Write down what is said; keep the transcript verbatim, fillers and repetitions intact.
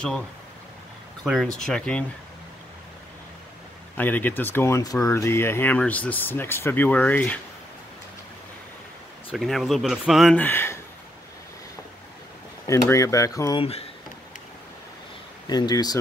Clearance checking. I gotta get this going for the hammers this next February so I can have a little bit of fun and bring it back home and do some.